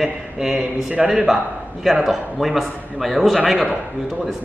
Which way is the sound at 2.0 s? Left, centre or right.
Centre.